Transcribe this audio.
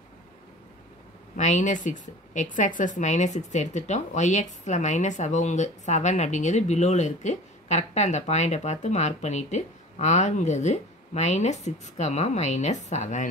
-6. X axis -6 எடுத்துட்டோம். Y ஆக்சஸில் minus அபவுங்க 7 அப்படிங்கிறது பிலோவில் இருக்குது. கரெக்டாக அந்த பாயிண்டை பார்த்து மார்க் பண்ணிவிட்டு ஆறுங்கிறது -6 comma -7.